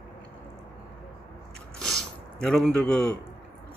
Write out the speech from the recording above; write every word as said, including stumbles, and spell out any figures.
여러분들 그.